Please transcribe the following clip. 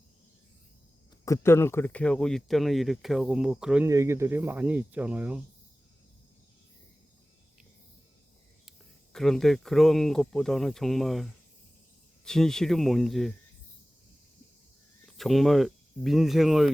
그때는 그렇게 하고 이때는 이렇게 하고 뭐 그런 얘기들이 많이 있잖아요. 그런데 그런 것보다는 정말 진실이 뭔지, 정말 민생을